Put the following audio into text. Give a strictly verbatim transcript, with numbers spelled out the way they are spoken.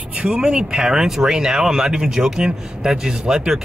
Too many parents right now, I'm not even joking, that just let their